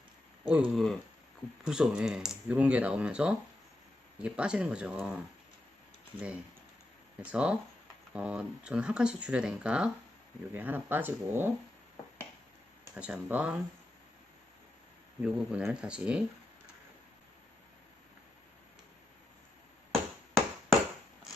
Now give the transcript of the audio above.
어휴, 벌써, 예, 요런 게 나오면서 이게 빠지는 거죠. 네. 그래서 저는 한 칸씩 줄여야 되니까 요게 하나 빠지고 다시 한번 요 부분을 다시.